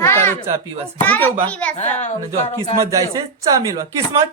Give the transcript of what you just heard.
ઉકાળો ચા પીવા છે. શું કેવું બા? અને જો કિસ્મત જાય છે ચા મેલવા. કિસ્મત.